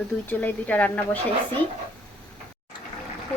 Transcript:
দুই চুলায় দুইটা রান্না বসাইছি।